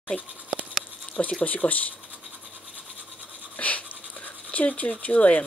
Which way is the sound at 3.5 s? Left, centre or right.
Left.